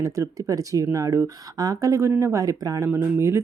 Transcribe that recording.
తృప్తిపరిచియున్నాడు. ఆకలిగొనిన వారి ప్రాణమును మేలు.